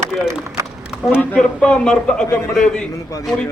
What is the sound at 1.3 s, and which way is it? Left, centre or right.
Speech, centre.